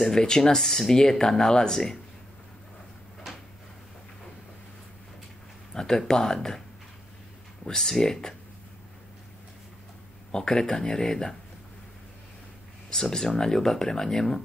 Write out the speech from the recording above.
Većina svijeta nalazi, a to je pad u svijet, okretanje reda, s obzirom na ljubav prema njemu.